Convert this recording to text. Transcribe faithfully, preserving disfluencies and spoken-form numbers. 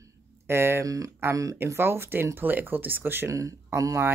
Um, I'm involved in political discussion online.